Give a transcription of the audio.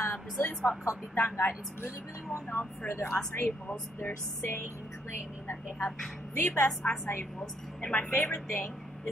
Brazilian spot called Pitanga. It's really, really well known for their acai bowls. They're saying and claiming that they have the best acai bowls. And my favorite thing is